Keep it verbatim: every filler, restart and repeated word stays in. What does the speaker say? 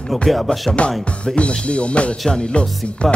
נוגע בשמיים, ואימא שלי אומרת שאני לא סימפטי.